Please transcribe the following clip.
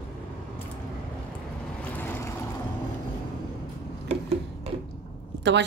Então, a